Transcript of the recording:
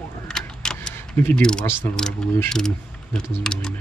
If you do less than a revolution, that doesn't really matter.